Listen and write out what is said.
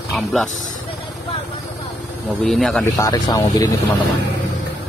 Amblas. Mobil ini akan ditarik sama mobil ini teman-teman.